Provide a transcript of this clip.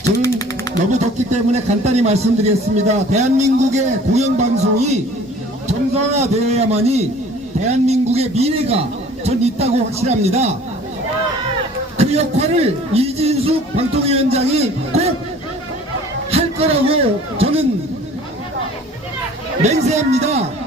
저는 너무 덥기 때문에 간단히 말씀드리겠습니다. 대한민국의 공영방송이 정상화되어야만이 대한민국의 미래가 전 있다고 확신합니다. 그 역할을 이진숙 방통위원장이 꼭 할 거라고 저는 맹세합니다.